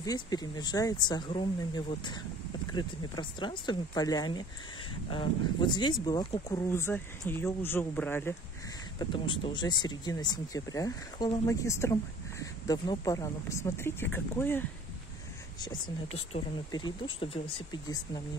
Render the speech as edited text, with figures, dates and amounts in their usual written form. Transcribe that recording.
Весь перемежается огромными вот открытыми пространствами, полями. Вот здесь была кукуруза, ее уже убрали, потому что уже середина сентября, хвала магистрам, давно пора. Но посмотрите, какое... Сейчас я на эту сторону перейду, чтобы велосипедист нам не